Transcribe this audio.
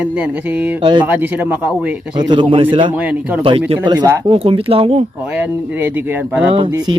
Yan, kasi Ay. baka di sila makauwi kasi nagko-commute Matulog muna sila. yung mga yan. Ikaw nag-commute ka lang, Bait niyo pala di ba? Oo, commute lang ako. O kaya ready ko yan para pag di,